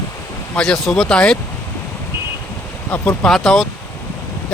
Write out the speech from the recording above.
माझ्यासोबत आहेत. आपण पाहत आहोत.